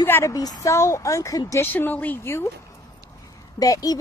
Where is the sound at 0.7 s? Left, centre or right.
Left.